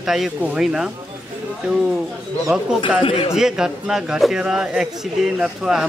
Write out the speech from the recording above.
हटाइएको होइन। त्यो भएको कारणले जे घटना घटेर एक्सिडेन्ट अथवा।